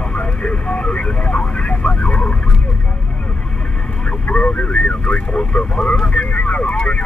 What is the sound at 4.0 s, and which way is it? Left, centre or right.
Vehicle, left.